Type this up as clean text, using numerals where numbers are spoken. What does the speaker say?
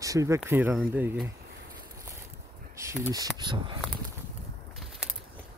700평이라는데 이게 74.